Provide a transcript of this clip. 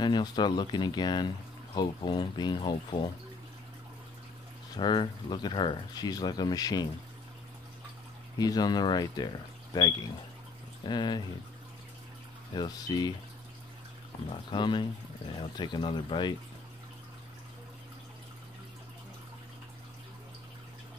And he'll start looking again, hopeful, being hopeful. It's her, look at her. She's like a machine. He's on the right there, begging. He'll see I'm not coming, and he'll take another bite.